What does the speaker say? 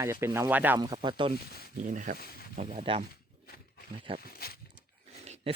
อาจจะเป็นน้ำว้าดำครับเพราะต้นนี้นะครับน้ำว้าดำ นะครับ ใน